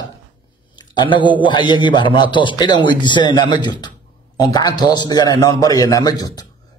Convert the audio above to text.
Annagu waxa iyagii baan rabnaa toos, cidaan weydiisanaynaa ma jirto, oon gacanta hoos dhiganayna oon baryaynaa ma jirto.